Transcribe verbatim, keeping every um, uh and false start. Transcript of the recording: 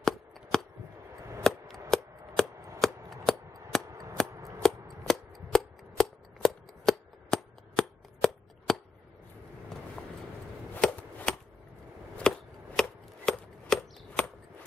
(no speech)